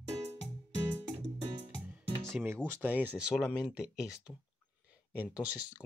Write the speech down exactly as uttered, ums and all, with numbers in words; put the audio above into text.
Si me gusta ese, solamente esto, entonces.